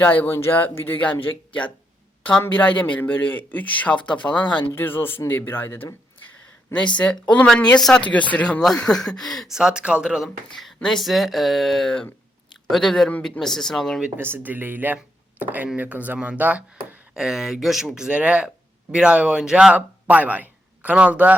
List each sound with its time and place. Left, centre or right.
0.0 s speech: left
2.5 s speech: left
4.7 s speech: left
6.7 s speech: centre
8.0 s speech: centre
8.6 s speech: centre
9.5 s speech: centre
10.2 s speech: centre
14.2 s speech: right
17.2 s speech: centre
19.7 s a man's voice: right